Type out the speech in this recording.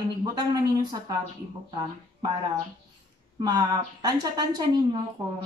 Inigbutang na ninyo sa tub, ibutang para matansya-tansya ninyo kung